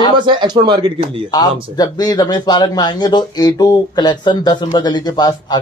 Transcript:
Famous है export market के लिए। आप जब भी रमेश पार्क में आएंगे तो A2 collection 10 number गली के पास।